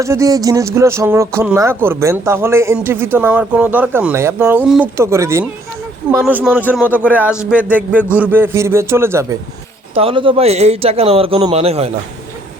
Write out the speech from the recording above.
যদি এই জিনিসগুলো সংরক্ষণ না করবেন তাহলে এন্ট্রি ফি তো নেওয়ার কোনো দরকার নাই, আপনারা উন্মুক্ত করে দিন, মানুষ মানুষের মতো করে আসবে, দেখবে, ঘুরবে, ফিরবে, চলে যাবে। তাহলে তো ভাই এই টাকা নেওয়ার কোনো মানে হয় না।